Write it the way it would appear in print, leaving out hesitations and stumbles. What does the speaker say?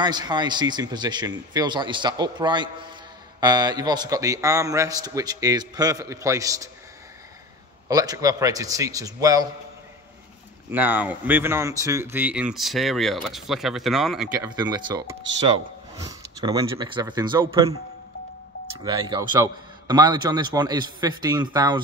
Nice high seating position. Feels like you sat upright. You've also got the armrest, which is perfectly placed. Electrically operated seats as well. Now, moving on to the interior. Let's flick everything on and get everything lit up. So, it's going to whinge it because everything's open. There you go. So, the mileage on this one is 15,000.